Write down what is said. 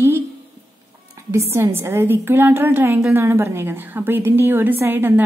ഈ ഡിസ്റ്റൻസ്, അതായത് equilateral triangle എന്നാണ് പറഞ്ഞേക്കുന്നത്. അപ്പൊ ഇതിന്റെ ഈ ഒരു സൈഡ്.